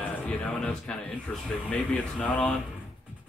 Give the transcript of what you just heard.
You know, and that's kind of interesting. Maybe it's not on.